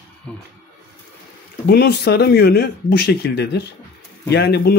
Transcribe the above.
Bunun sarım yönü bu şekildedir. Yani bunu